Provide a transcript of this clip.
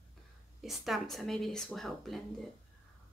It's damp, so maybe this will help blend it.